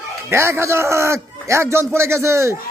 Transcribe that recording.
দেখা যাক, একজন পড়ে গেছে।